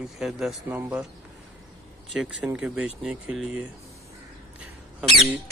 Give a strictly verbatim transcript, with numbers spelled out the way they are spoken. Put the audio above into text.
है दस number checks इनके बेचने के लिए। अभी।